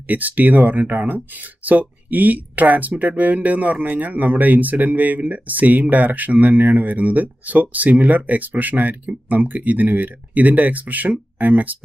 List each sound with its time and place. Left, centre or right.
0.1 s speech: right